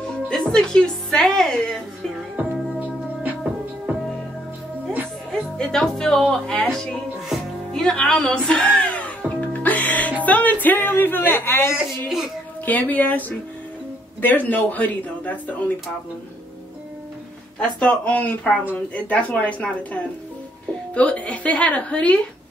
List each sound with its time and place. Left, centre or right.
0.3 s a woman's voice: centre
5.3 s music: centre
6.3 s speech: centre
7.2 s music: centre
10.2 s speech: centre
14.2 s speech: left
17.6 s speech: centre